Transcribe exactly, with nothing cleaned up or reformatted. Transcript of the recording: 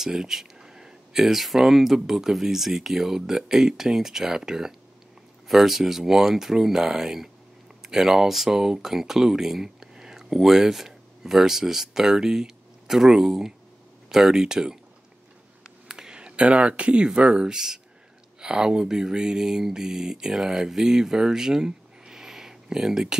Is from the book of Ezekiel, the eighteenth chapter, verses one through nine, and also concluding with verses thirty through thirty-two. And our key verse, I will be reading the N I V version, and the